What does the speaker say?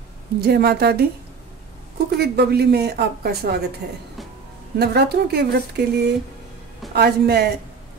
जय माता दी। Cook with Babli में आपका स्वागत है। नवरात्रों के व्रत के लिए आज मैं